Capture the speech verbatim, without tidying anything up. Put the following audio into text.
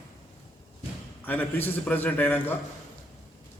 ఆయన PCC president అయినాక.